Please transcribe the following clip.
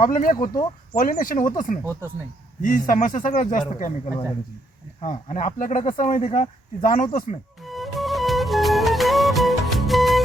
Problem एक होतो, pollination होतच नाही. होतच नाही. ही समस्या सगळ्यात जास्त केमिकल वाल्यांची. हा, आणि आपल्याकडे कसं माहिती का, ती जाणवतच नाही.